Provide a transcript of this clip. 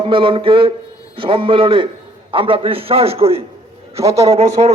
সম্মেলনে আমরা বিশ্বাস করি 17 বছর।